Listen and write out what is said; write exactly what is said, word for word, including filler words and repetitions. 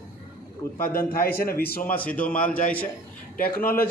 ઉત્પાદન થાય છે ને વિશ્વમાં સીધો માલ જાય છે. ટેકનોલોજી.